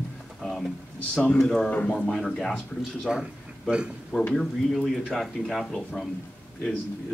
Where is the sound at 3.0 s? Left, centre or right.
Centre.